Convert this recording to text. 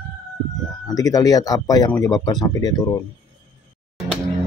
Ya, nanti kita lihat apa yang menyebabkan sampai dia turun.